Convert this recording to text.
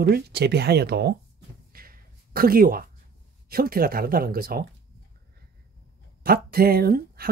재배하여도 크기와 형태가 다르다는 거죠. 밭에는